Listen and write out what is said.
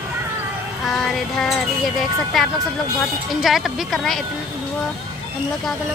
और इधर ये देख सकते हैं आप लोग, सब लोग बहुत इंजॉय तब भी कर रहे हैं। इतने वो हम लोग क्या।